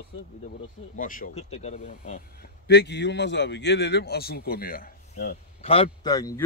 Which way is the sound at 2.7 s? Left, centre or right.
Left.